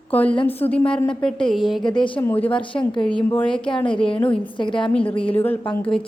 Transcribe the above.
കൊല്ലം സുധി മരണപ്പെട്ട് ഏകദേശം ഒരു വർഷം കഴിയുമ്പോഴേക്കാണ് രേണു ഇൻസ്റ്റഗ്രാമിൽ റീലുകൾ പങ്കുവെച്ചു.